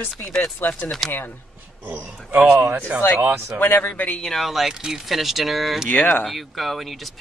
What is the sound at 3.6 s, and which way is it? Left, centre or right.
Speech, left.